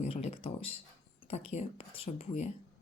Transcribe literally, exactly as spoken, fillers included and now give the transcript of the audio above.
Jeżeli ktoś takie potrzebuje.